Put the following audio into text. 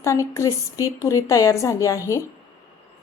आणि क्रिस्पी पुरी तयार झाली आहे.